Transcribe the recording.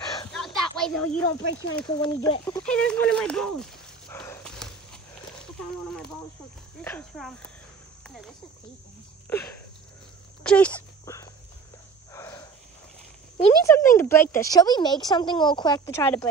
Not that way though. You don't break your ankle when you do it. Hey, there's one of my balls. I found one of my balls from. This is from. No, this is Peyton's. Chase, we need something to break this. Should we make something real quick to try to break?